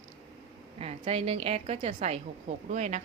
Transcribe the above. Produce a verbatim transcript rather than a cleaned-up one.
ใจหนึ่งแอดก็จะใส่ หกหก ด้วยนะคะ